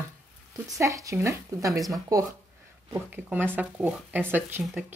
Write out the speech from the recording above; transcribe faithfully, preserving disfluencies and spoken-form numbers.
Tudo certinho, né? Tudo da mesma cor. Porque como essa cor, essa tinta aqui.